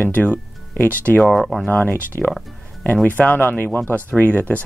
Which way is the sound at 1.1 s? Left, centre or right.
Centre.